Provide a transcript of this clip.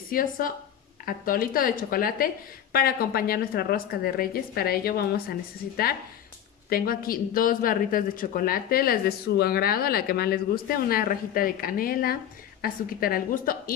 Delicioso atolito de chocolate para acompañar nuestra rosca de reyes. Para ello vamos a necesitar, tengo aquí dos barritas de chocolate, las de su agrado, la que más les guste, una rajita de canela, azuquitar al gusto y